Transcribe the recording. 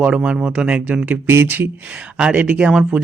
বড় মার মতন একজনকে পেয়েছি। আর এদিকে আমার পুজো।